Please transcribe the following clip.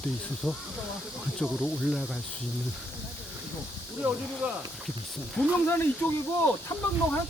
돼 있어서 그쪽으로 올라갈 수 있는 우리 어디로 가? 그렇게 돼 있습니다. 보명산은 이쪽이고 탐방로.